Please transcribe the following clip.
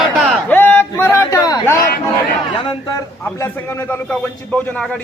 एक मराठा. यानंतर आपल्या संगमनेर तालुका वंचित बहुजन आघाडी.